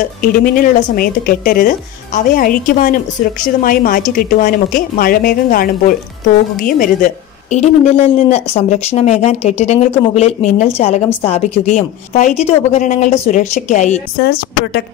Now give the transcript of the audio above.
ഇടിമിന്നലുള്ള സമയത്ത് കെട്ടരുത്. അവയെ അഴിക്കുവാനും സുരക്ഷിതമായി മാറ്റി കിട്ടുവാനുമൊക്കെ മഴമേഘം കാണുമ്പോൾ പോകുകയും അരുത്. ഇടിമിന്നലിൽ നിന്ന് സംരക്ഷണമേകാൻ കെട്ടിടങ്ങൾക്ക് മുകളിൽ മിന്നൽ ചാലകം സ്ഥാപിക്കുകയും വൈദ്യുത ഉപകരണങ്ങളുടെ സുരക്ഷയ്ക്കായി സർജ് പ്രൊട്ടക്ടർ.